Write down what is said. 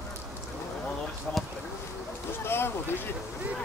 Оставяй го, движи.